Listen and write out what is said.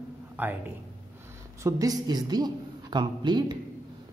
ID. So this is the complete.